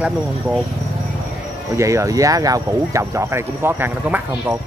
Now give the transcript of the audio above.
Lắm đúng không cô? Bởi vậy rồi giá rau củ trồng trọt ở đây cũng khó khăn, nó có mắc không cô?